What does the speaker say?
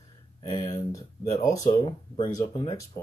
And that also brings up the next point.